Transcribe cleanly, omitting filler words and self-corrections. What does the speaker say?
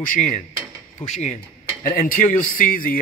Push in, push in, and until you see the